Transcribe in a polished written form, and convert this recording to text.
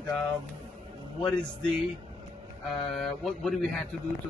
What is the what do we have to do to